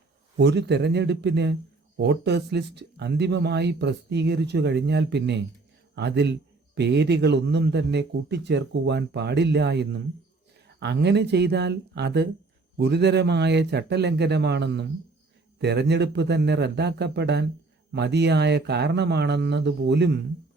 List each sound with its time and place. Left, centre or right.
0.3 s speech: right